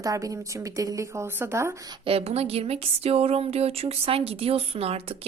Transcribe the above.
Benim için bir delilik olsa da buna girmek istiyorum diyor. Çünkü sen gidiyorsun artık.